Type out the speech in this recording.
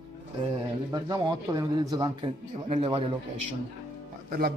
Il bergamotto viene utilizzato anche nelle varie location. Per la